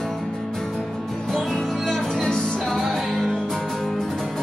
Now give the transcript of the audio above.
One who left his side.